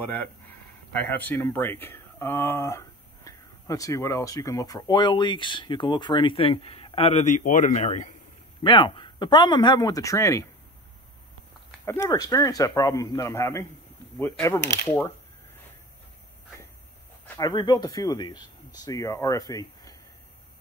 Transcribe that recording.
At. I have seen them break. Let's see what else. You can look for oil leaks. You can look for anything out of the ordinary. Now, the problem I'm having with the tranny, I've never experienced that problem that I'm having ever before. I've rebuilt a few of these. It's the RFE.